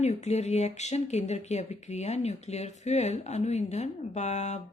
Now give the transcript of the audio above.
Nuclear reaction केंद्रकीय अभिक्रिया, nuclear fuel अणु ईंधन।